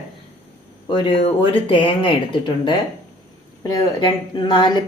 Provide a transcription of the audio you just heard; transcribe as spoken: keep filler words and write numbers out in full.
ഒരു ഒരു തേങ്ങ എടുത്തിട്ടുണ്ട്. ഒരു രണ്ട് നാല്.